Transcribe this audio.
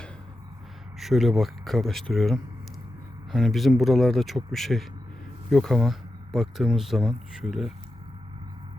Şöyle bak, karıştırıyorum. Hani bizim buralarda çok bir şey yok ama baktığımız zaman şöyle.